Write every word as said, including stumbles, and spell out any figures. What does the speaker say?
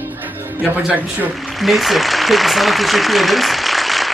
Yapacak bir şey yok. Neyse, peki sana teşekkür ederiz.